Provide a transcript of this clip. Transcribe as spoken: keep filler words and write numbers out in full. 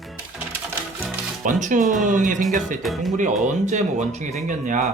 원충이 생겼을 때 동물이 언제 뭐 원충이 생겼냐.